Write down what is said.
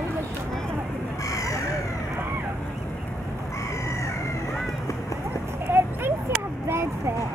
It thinks you have red hair.